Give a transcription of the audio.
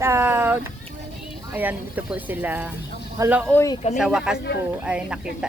Out. Ayan, ito po sila. Hala, oy, kanina Sa wakas po ay nakita.